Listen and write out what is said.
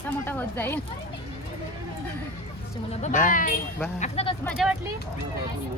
मोठा होत जाईल. बाय. बाय. असं कसं मजा वाटली?